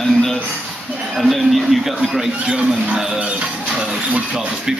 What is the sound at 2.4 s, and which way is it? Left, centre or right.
Speech, centre.